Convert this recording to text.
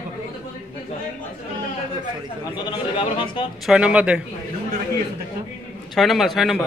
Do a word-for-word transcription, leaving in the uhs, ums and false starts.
ছয় নম্বর দে, ছয় নম্বর, ছয় নম্বর।